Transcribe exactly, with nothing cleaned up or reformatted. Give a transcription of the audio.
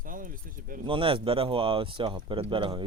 Саме лісничий берег. Ну не з берегу, а з цього, перед берегом.